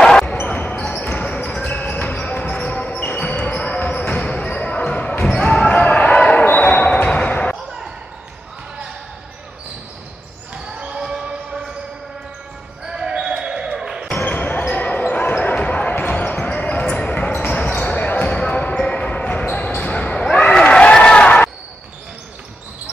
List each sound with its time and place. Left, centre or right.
0.0 s basketball bounce: centre
0.5 s basketball bounce: left
1.7 s basketball bounce: left
10.5 s basketball bounce: centre
12.8 s basketball bounce: centre
14.2 s basketball bounce: left